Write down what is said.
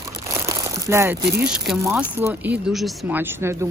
Купляєте ріжки, масло і дуже смачно. Я думаю.